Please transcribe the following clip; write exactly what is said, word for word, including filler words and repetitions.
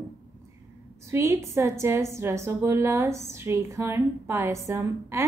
Sweets such as rasogollas, shrikhand, payasam and